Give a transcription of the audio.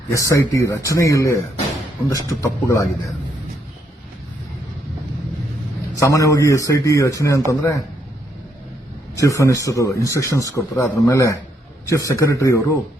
SIT ರಚನೆಯಲ್ಲೇ ಒಂದಷ್ಟು ತಪ್ಪುಗಳಾಗಿದೆ. ಸಾಮಾನ್ಯವಾಗಿ SIT ರಚನೆ ಅಂತಂದ್ರೆ chief minister instructions ಕೊಡ್ತಾರೆ, ಅದ್ರ ಮೇಲೆ ಚೀಫ್ ಸೆಕ್ರೆಟರಿ ಅವರು.